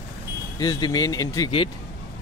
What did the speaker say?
This is the main entry gate.